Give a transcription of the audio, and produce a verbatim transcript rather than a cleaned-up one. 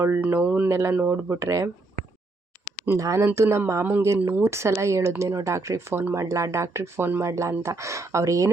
ಅವಳ ನೋವನ್ನೆಲ್ಲ ನೋಡಿಬಿಟ್ರೆ. ನಾನಂತೂ ನಮ್ಮ ಮಾಮಂಗೆ ನೂರು ಸಲ ಹೇಳಿದ್ನೇನೋ, ಡಾಕ್ಟ್ರಿಗೆ ಫೋನ್ ಮಾಡಲಾ, ಡಾಕ್ಟ್ರಿಗೆ ಫೋನ್ ಮಾಡಲಾ ಅಂತ. ಅವ್ರೇನು.